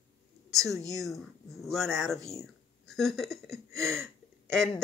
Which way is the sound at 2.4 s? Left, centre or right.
Centre.